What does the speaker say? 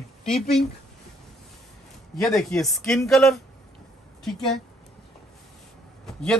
T pink, ये देखिए skin colour, ठीक है। ये।